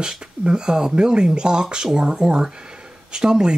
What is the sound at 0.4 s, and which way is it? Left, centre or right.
Speech, right.